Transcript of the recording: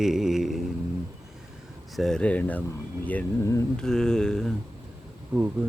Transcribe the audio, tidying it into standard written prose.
சரணம் என்று.